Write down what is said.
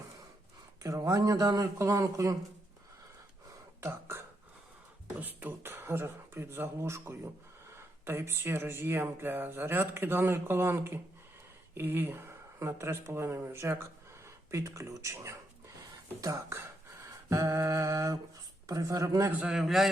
Керування даною колонкою. Так, ось тут під заглушкою Type-C роз'єм для зарядки даної колонки і на 3,5 джек підключення. Так, виробник заявляє.